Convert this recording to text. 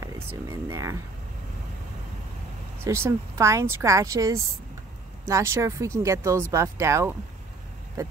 Try to zoom in there. So there's some fine scratches. Not sure if we can get those buffed out, but